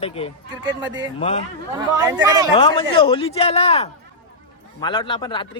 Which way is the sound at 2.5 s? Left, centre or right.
Centre.